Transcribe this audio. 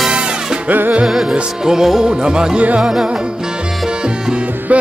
Eres como una mañana.